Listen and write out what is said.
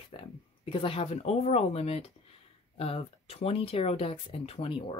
Them, because I have an overall limit of 20 tarot decks and 20 oracles.